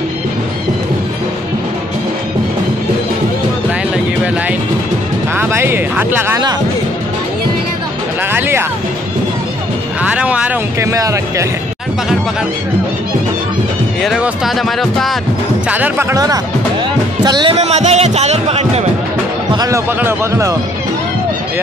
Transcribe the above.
Line लगी हुई है, लाइन। हाँ भाई हाथ लगाना, लगा लिया। आ रहा हूँ, कैमरा रख के। पकड़ पकड़, ये देखो उस्ताद, हमारे उस्ताद। चादर पकड़ो ना, चलने में मजा है या चादर पकड़ने में? पकड़ लो पकड़ो पकड़ो।